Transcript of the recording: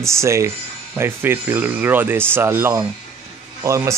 Say my feet will grow this long, almost.